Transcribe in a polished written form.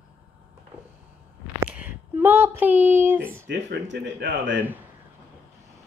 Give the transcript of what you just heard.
More, please. It's different, isn't it, darling?